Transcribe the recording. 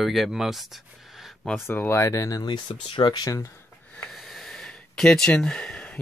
We get most of the light in and least obstruction. Kitchen.